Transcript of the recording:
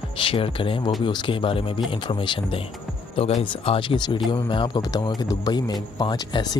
Share करें, वो भी उसके बारे में भी इंफॉर्मेशन दें। तो गाइस, आज की इस वीडियो में मैं आपको बताऊंगा कि दुबई में 5 ऐसी